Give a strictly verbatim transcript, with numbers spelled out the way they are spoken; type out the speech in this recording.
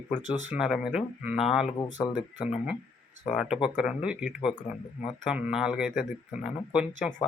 ఇప్పుడు చూస్తున్నారా మీరు, నాలుగు ఊసలు తిప్పుతున్నాము. సో అటుపక్క రెండు, ఇటుపక్క రెండు, మొత్తం నాలుగైతే తిప్పుతున్నాను. కొంచెం.